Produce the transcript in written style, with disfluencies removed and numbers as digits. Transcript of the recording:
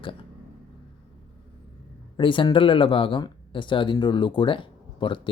ഇവിടെ ഈ സെൻറ്ററിലുള്ള ഭാഗം ജസ്റ്റ് അതിന്റെ ഉള്ളിൽ കൂടെ പുറത്തേക്ക്.